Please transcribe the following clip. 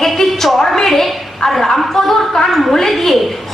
একটি চড় মেরে আর রামপদর কান মলে দিয়ে।